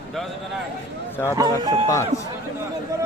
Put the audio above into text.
চা দাম 105।